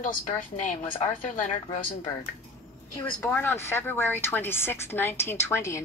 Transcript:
Birth name was Arthur Leonard Rosenberg. He was born on February 26, 1920 in